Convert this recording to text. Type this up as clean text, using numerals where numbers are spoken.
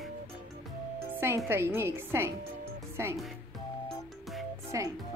Senta aí, Nick, senta. Senta. Senta.